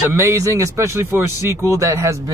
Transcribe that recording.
Amazing, especially for a sequel that has been